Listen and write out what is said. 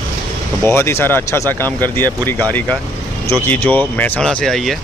तो बहुत ही सारा अच्छा सा काम कर दिया है पूरी गाड़ी का, जो कि जो मेहसाणा से आई है।